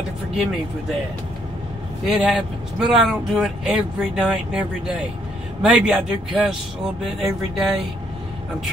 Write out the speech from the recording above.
To forgive me for that. It happens, but I don't do it every night and every day. Maybe I do cuss a little bit every day. I'm